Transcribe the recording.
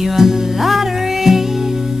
You won the lottery.